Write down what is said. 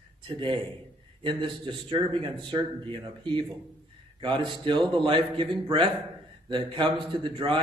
Today, in this disturbing uncertainty and upheaval, God is still the life-giving breath that comes to the dry